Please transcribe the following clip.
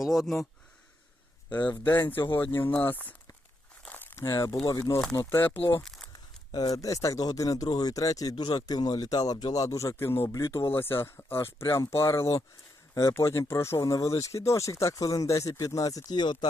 Холодно. Вдень сьогодні в нас було відносно тепло. Десь так до години другої, третьої дуже активно літала бджола, дуже активно облітувалася, аж прям парило. Потім пройшов невеличкий дощик, так хвилин 10-15, і отак.